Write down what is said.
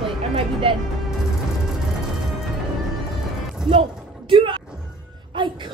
I might be dead. No, dude, I.